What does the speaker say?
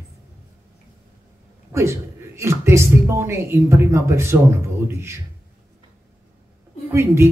Questo il testimone in prima persona ve lo dice. Quindi